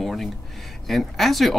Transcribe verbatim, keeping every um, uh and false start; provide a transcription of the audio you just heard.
Morning. And as I